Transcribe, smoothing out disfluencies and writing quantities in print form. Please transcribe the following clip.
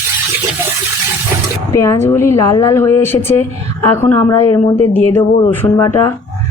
পেঁয়াজগুলি লাল লাল হয়ে এসেছে। এখন আমরা এর মধ্যে দিয়ে দেবো রসুন বাটা।